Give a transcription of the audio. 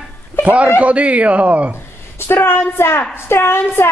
Porco Dio! Stronza! Stronza!